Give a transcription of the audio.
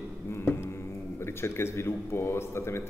Ricerca e sviluppo state mettendo?